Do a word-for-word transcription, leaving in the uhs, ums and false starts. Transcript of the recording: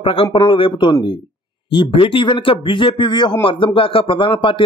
ప్రకంపనలు రేపుతోంది. ఈ భేటీ వెనుక బీజేపీ వ్యూహం అర్థం కాక ప్రధాన పార్టీ.